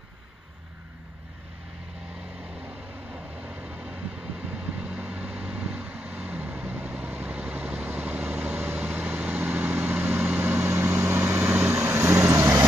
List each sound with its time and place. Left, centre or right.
3.1 s vehicle: right